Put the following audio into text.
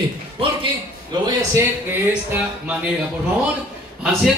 Porque lo voy a hacer de esta manera, por favor. Así.